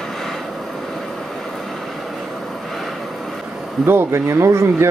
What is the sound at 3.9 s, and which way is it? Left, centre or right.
Speech, right.